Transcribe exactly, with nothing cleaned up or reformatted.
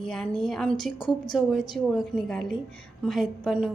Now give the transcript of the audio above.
आणि आमची खूप जवळची ओळख निघाली, माहीत पण.